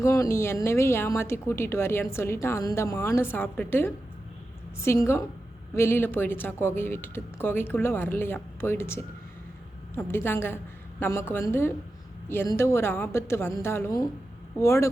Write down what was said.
நீ என்னவே ஏமாற்றி கூட்டிகிட்டு வரியான்னு சொல்லிட்டு அந்த மானை சாப்பிட்டுட்டு சிங்கம் வெளியில் போயிடுச்சாம். குகையை விட்டுட்டு குகைக்குள்ளே வரலையா, போயிடுச்சு. அப்படி தாங்க நமக்கு வந்து எந்த ஒரு ஆபத்து வந்தாலும் ஓட.